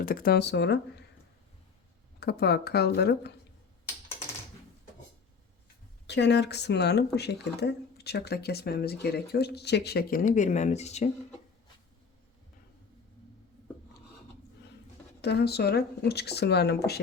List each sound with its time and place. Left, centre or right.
0.0 s speech: left
2.2 s speech: left
6.1 s speech: left
15.2 s speech: left